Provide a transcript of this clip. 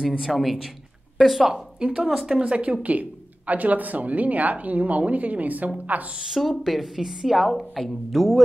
Inicialmente. Pessoal, então nós temos aqui o quê? A dilatação linear em uma única dimensão, a superficial em duas.